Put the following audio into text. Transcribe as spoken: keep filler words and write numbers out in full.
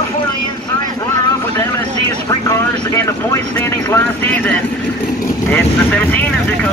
For the inside runner-up with M S C Sprint Cars in the point standings last season. It's the seventeen of Dakota.